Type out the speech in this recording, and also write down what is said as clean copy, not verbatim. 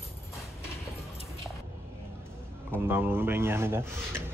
Kom dam rok beng ya ni da.